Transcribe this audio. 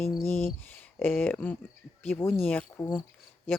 Мені півонія, яку